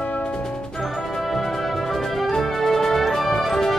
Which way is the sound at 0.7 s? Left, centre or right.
Centre.